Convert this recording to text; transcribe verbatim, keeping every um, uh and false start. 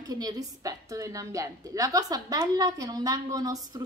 Anche nel rispetto dell'ambiente. La cosa bella è che non vengono sfruttati.